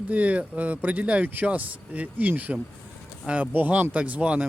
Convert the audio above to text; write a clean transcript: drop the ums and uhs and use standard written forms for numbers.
Люди приділяють час іншим богам, так званим.